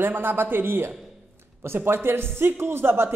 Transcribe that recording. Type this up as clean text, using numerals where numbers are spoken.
Problema na bateria. Você pode ter ciclos da bateria.